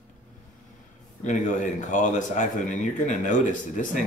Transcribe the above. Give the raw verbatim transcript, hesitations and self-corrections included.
We're gonna go ahead and call this iPhone, and you're gonna notice that this thing